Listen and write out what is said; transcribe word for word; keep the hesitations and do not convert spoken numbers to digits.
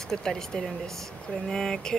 作ったりしてるんです。これね、結